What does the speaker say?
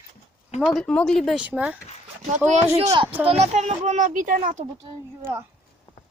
Moglibyśmy No to jest dziura. To na pewno było nabite na to, bo to jest dziura.